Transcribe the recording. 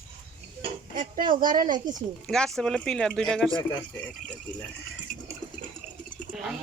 একটাও গাড়ে না কিছু। গাছে বলে পিলার দুইটা গাছ। একটা পিলার।